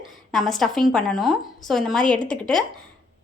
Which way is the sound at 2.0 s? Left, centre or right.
Left.